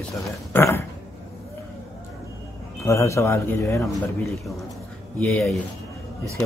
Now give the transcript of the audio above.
सब है और हर सवाल के जो है नंबर भी लिखे हुए हैं, ये या ये। इसके।